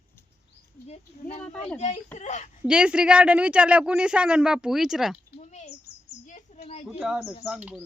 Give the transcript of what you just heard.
Jayashree garden विचारल्यावर कुणी सांगन बापू, विचारा. कुठे आलं सांग बरं.